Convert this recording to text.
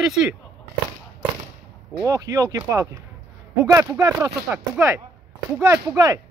Тряси. Ох, елки-палки. Пугай, пугай просто так, пугай. Пугай, пугай.